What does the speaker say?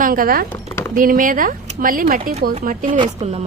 కదా, దీని మీద మళ్ళీ మట్టిని వేసుకుందాం.